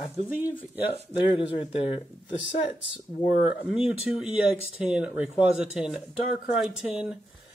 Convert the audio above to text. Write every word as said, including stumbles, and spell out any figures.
I believe, yeah, there it is right there. The sets were Mewtwo E X tin, Rayquaza tin, Darkrai tin.